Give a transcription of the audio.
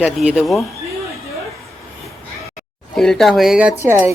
দিয়ে দেবো। তেলটা হয়ে গেছে। আর